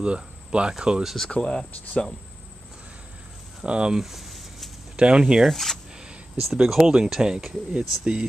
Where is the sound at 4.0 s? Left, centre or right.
Centre.